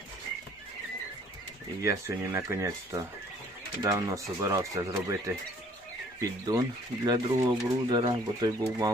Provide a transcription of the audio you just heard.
Я сьогодні наконец-то давно собирався зробити піддон для другого брудера, бо той був.